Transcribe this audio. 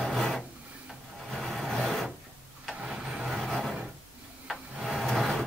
(no speech)